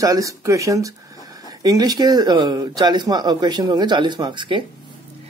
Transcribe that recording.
40 questions English के, 40 questions होंगे 40 marks के।